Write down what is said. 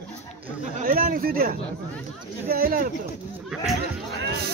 Aylaning sudya. Sudya aylanib turing.